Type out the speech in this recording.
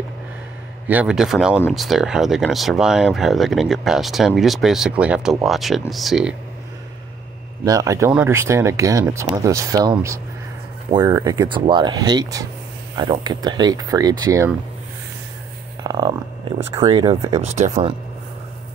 You have different elements there. How are they going to survive? How are they going to get past him? You just basically have to watch it and see. Now, I don't understand, again, it's one of those films where it gets a lot of hate. I don't get the hate for ATM. It was creative. It was different.